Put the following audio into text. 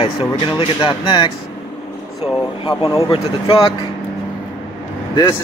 So we're gonna look at that next. So hop on over to the truck. This